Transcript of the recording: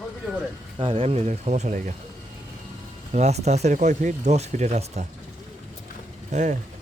আর এমনি সমস্যা নেই। রাস্তা আছে কয় ফিট? 10 ফিটের রাস্তা। হ্যাঁ।